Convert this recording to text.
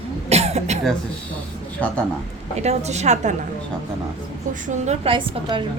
এটা আছে 7 আনা। এটা হচ্ছে 7 আনা। 7 আনা আছে। খুব সুন্দর। প্রাইস কত আসবে?